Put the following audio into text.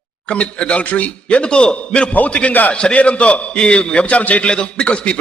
commit adultery? ఎందుకు మీరు భౌతికంగా శరీరంతో ఈ వ్యభిచారం చేయట్లేదు? Because people